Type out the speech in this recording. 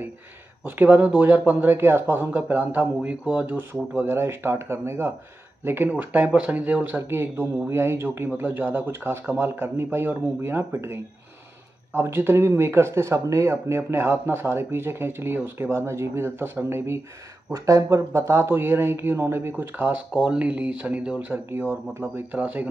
उसके बाद में 2015 के आसपास उनका प्लान था मूवी को जो शूट वगैरह स्टार्ट करने का, लेकिन उस टाइम पर सनी देओल सर की एक दो मूवी आई जो कि मतलब ज़्यादा कुछ खास कमाल कर नहीं पाई और मूवी ना पिट गई। अब जितने भी मेकर्स थे सबने अपने अपने हाथ ना सारे पीछे खींच लिए। उसके बाद में जीपी दत्ता सर ने भी उस टाइम पर बता तो ये रहे कि उन्होंने भी कुछ खास कॉल नहीं ली सनी देओल सर की और मतलब एक तरह से।